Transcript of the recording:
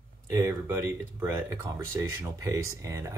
Hey everybody, it's Brett at Conversational Pace, and I